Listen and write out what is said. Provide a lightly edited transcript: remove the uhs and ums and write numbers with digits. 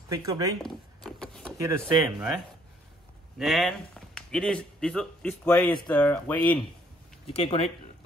Quick coupling here the same, right? Then it is this way is the way in. You can connect.